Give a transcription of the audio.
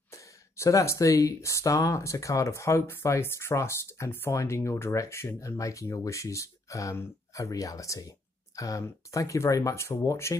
So that's the star. It's a card of hope, faith, trust, and finding your direction and making your wishes a reality. Thank you very much for watching.